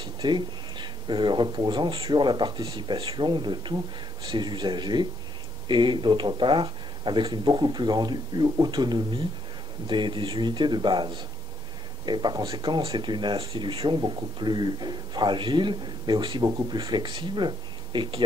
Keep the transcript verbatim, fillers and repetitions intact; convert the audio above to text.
Euh, reposant sur la participation de tous ses usagers et d'autre part avec une beaucoup plus grande autonomie des, des unités de base. Et par conséquent, c'est une institution beaucoup plus fragile, mais aussi beaucoup plus flexible et qui